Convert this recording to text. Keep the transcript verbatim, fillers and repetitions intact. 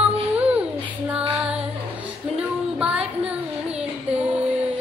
ស្នេហ៍មនុស្សបែបនឹងមានទេ?